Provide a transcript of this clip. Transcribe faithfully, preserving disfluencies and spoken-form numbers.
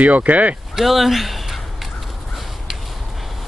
You okay? Dylan.